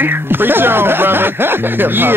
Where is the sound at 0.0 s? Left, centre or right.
Right.